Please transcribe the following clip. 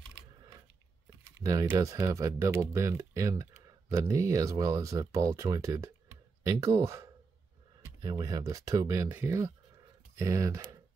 Now he does have a double bend in the knee as well as a ball jointed ankle. And we have this toe bend here. And